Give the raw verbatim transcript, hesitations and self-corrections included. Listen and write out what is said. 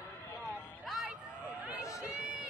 Nice! Nice!